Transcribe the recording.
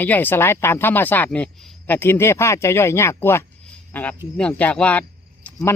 ย่อยสลายตามธรรมชาตินี่กฐินเทพาจะย่อยยากกว่า นะครับ เนื่องจากว่า มัน